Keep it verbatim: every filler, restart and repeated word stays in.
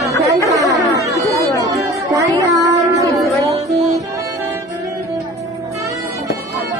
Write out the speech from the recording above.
Chan Chan. Chan Chan.